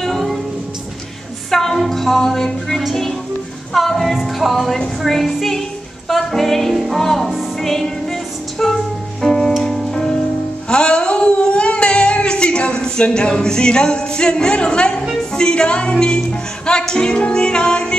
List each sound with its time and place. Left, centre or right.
0.0 s music: centre
1.5 s music: centre
10.7 s singing: centre
15.3 s music: centre